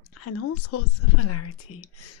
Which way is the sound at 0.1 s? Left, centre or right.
Left.